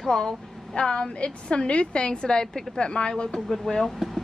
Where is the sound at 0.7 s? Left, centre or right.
Left.